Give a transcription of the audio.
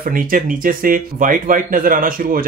Furniture नीचे से white white नजर आना शुरू हो।